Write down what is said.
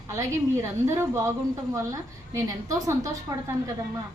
అలాగే మీరందరూ బాగుండటం వల్ల నేను ఎంతో సంతోషపడతాను కదమ్మా.